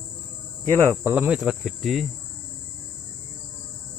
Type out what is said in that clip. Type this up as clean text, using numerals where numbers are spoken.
Iki lho, pelem cepet gede.